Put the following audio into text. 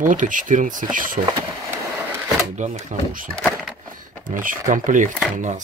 Работы 14 часов у данных наушников. Значит, в комплекте у нас.